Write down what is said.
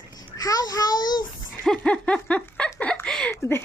Hi hi.